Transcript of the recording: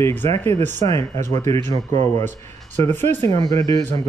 Exactly the same as what the original car was. So the first thing I'm going to do is I'm